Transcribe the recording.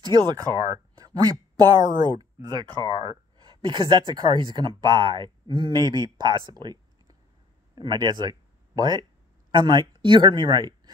Steal the car. We borrowed the car because that's a car he's going to buy. Maybe, possibly. And my dad's like, what? I'm like, you heard me right.